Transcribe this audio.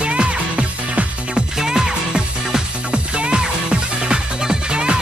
(no speech)